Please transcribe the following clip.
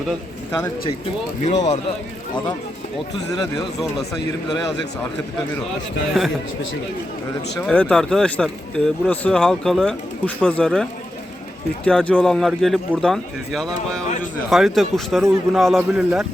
Burada bir tane çektim. Miro vardı. Adam 30 lira diyor. Zorlasan 20 liraya alacaksın. Arka tepe Miro. 75'e gitti. Öyle bir şey var Evet mı? arkadaşlar, burası Halkalı Kuş Pazarı. İhtiyacı olanlar gelip buradan Tezgahlar bayağı ucuz ya. kalite kuşları uyguna alabilirler.